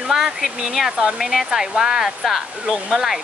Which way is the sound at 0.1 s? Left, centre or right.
Centre.